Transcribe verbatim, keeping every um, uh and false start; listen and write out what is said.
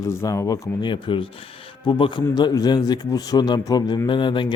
Yıldızlama bakımını yapıyoruz. Bu bakımda üzerinizdeki bu sorunların problemler nereden